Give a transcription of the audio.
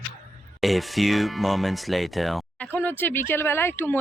A few moments later. এখন হচ্ছে বিকেলবেলা একটু।